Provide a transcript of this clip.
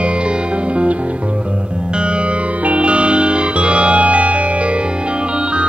(no speech)